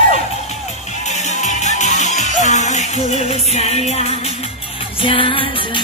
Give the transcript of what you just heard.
Aku sayang jangan.